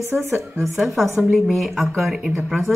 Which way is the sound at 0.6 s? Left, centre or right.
Centre.